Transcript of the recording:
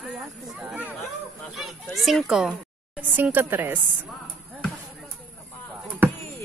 5. 5-3.